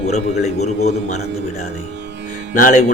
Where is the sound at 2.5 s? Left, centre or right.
Left.